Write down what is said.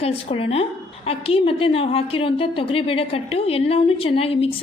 ಕಲಿಸ್ಕೊಳ್ಳೋಣ. ಅಕ್ಕಿ ಮತ್ತು ನಾವು ಹಾಕಿರುವಂಥ ತೊಗರಿಬೇಳೆ ಕಟ್ಟು ಎಲ್ಲವನ್ನೂ ಚೆನ್ನಾಗಿ ಮಿಕ್ಸ್.